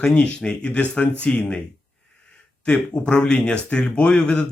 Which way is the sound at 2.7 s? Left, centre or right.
Centre.